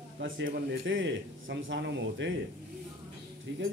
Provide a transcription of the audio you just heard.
का सेवन लेते हैं, शमशानों में होते हैं, ठीक है।